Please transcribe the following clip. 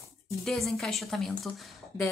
desencaixotamento.